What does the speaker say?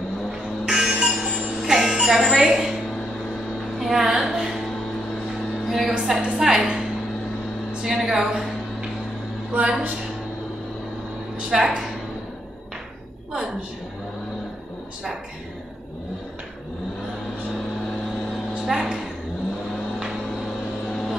Okay, grab your weight and we're gonna go side to side. So you're gonna go lunge, push back, lunge, push back, lunge, push back,